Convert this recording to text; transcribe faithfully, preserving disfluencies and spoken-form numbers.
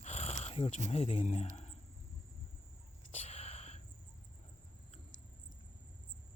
하, 이걸 좀 해야 되겠네.